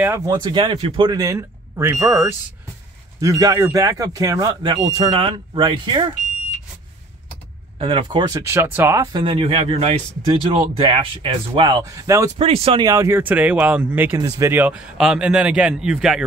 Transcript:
Once again, if you put it in reverse, you've got your backup camera that will turn on right here. And then of course it shuts off, and then you have your nice digital dash as well. Now it's pretty sunny out here today while I'm making this video. And then again, you've got your